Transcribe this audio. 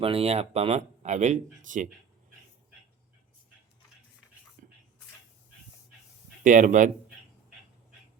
પણ અહીંયા આપવામાં આવેલ છે. ત્યારબાદ.